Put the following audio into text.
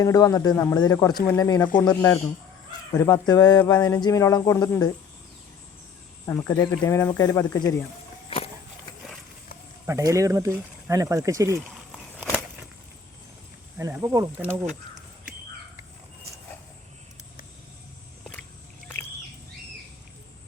ഇങ്ങോട്ട് വന്നിട്ട് നമ്മളിതിൽ കുറച്ച് മുന്നേ മീനൊക്കെ കൊണ്ടുവന്നിട്ടുണ്ടായിരുന്നു. ഒരു 10-15 മീനോളം കൊണ്ടുവന്നിട്ടുണ്ട്. നമുക്കത് കിട്ടിയ മീൻ നമുക്കതിൽ പതുക്കെ ചെറിയാം. പടയിൽ കിടന്നിട്ട് അങ്ങനെ പതുക്കെ ശരി, അങ്ങനെ അപ്പോൾ കോളും തന്നെ കോളും.